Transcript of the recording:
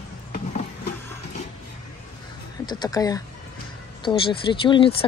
Это такая тоже фритюрница.